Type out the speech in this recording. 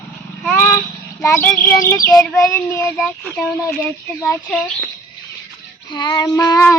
হ্যাঁ, লাড্ডুর জন্য তেল বাড়ি নিয়ে যাচ্ছি, তোমরা দেখতে পাচ্ছ। হ্যাঁ মা।